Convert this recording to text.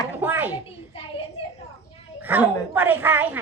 ห้วย ดีใจเห็นเห็ดดอกใหญ่ เขาบ่ได้ขายให